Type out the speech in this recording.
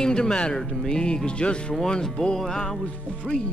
To matter to me, 'cause just for once, boy, I was free.